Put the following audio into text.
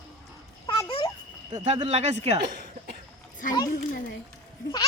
তাদের লাগাইছ কে? সাইদুল।